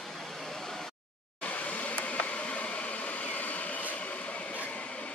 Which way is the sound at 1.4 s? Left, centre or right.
Left.